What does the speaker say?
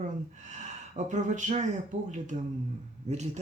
Проводжає поглядом.